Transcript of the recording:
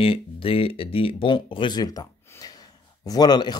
Des bons résultats. Voilà.